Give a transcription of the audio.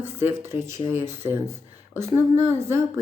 Все втрачає сенс. Основна заповідь.